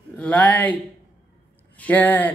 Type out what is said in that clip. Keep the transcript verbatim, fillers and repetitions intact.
Like, share.